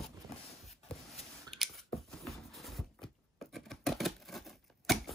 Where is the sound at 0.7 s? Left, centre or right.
Left.